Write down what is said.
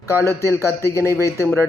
கழுத்தில் கத்தியினை வைத்து.